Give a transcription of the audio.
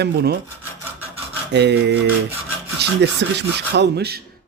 Bunu içinde sıkışmış kalmış.